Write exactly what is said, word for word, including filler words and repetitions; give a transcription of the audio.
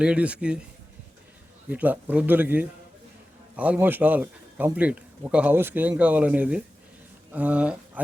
లేడీస్కి, ఇట్లా వృద్ధులకి almost all complete ఒక హౌస్కి ఏం కావాలనేది. ఆ,